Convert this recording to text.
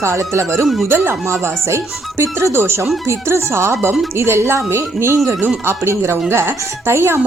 காலத்துல வரும் முதல் அமாவாசை பித்ருதோஷம், பித்ரு சாபம் இதெல்லாமே நீங்கணும் அப்படிங்கிறவங்க தை.